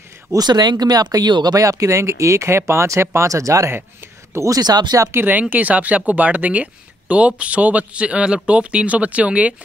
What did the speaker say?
उस रैंक में आपका ये होगा भाई आपकी रैंक 1 है, 5 है, 5000 है, तो उस हिसाब से आपकी रैंक के हिसाब से आपको बांट देंगे। टॉप 100 बच्चे मतलब टॉप 300 बच्चे होंगे।